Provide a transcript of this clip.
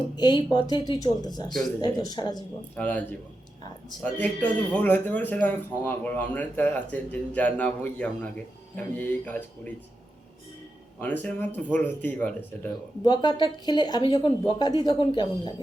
এই পথে তুই চলতে চাস, তাই তো? সারা জীবন? সারা জীবন। আচ্ছা। তাতে একটু হয়তো ভুল হতে পারে, সেটা আমি ক্ষমা করবো। আপনার তো আছেন যে যা না বুঝি আপনাকে আমি এই কাজ করেছি, মানুষের মাত্র ভুল হতেই পারে, সেটা। বকাটা খেলে, আমি যখন বকা দিই তখন কেমন লাগে?